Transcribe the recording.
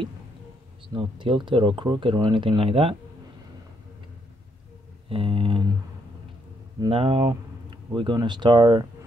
It's not tilted or crooked or anything like that. And now we're gonna start.